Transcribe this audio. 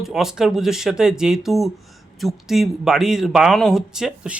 Oscar ব্রুজোর সাথে যেহেতু চুক্তি বাড়ানো হচ্ছে, তো।